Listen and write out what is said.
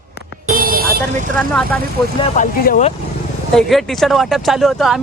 हा, तर मित्रांनो, आता आम्ही पोहोचलोय पालखीजवळ. तर इकडे टी शर्ट वाटप चालू होतं. आम्ही.